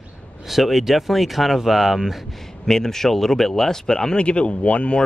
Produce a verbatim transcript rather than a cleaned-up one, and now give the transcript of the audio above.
So it definitely kind of um, made them show a little bit less, but I'm gonna give it one more.